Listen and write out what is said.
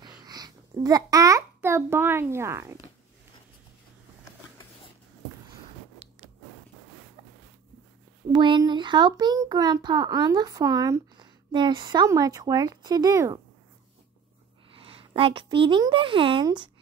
At the barnyard. When helping Grandpa on the farm, there's so much work to do. Like feeding the hens.